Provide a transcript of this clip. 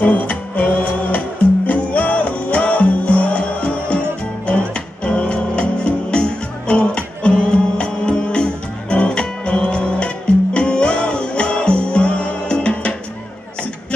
Oh, oh, oh, oh, oh, oh, oh, oh, oh, oh, oh, oh.